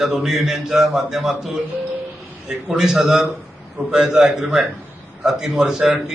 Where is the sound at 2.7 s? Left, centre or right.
Centre.